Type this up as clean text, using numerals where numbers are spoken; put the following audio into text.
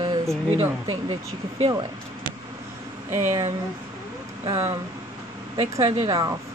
We don't think that you can feel it. And they cut it off.